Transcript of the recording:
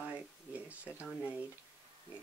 Yes, that I need.